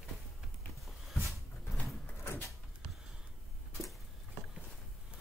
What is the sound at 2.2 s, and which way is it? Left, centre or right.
Door, left.